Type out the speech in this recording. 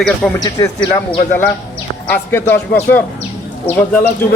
কমিটিতে ছিলাম উপজেলা। আজকে 10 বছর উপজেলা যুব।